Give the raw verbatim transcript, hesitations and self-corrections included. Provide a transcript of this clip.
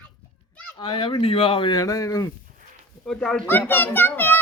آیا وی نیواں آوے ہنا ایہنوں۔ اوہ چل ٹھیک آ منڈیا۔